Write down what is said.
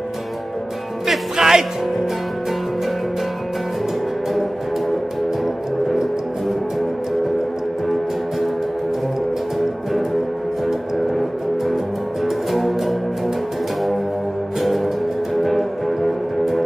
Befreit!